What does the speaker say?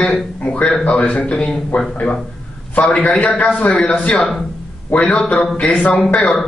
Mujer, adolescente o niño, bueno, ahí va. Fabricaría casos de violación, o el otro, que es aún peor,